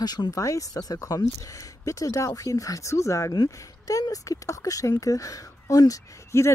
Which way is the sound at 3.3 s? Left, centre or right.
Left.